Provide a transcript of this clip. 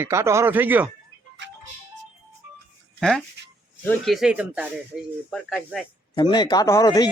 કાંટો હારો થઈ ગયો હે? જોઈ છે તમ તારે હજી પ્રકાશભાઈ. એમ નહીં, કાંટો હારો થઈ.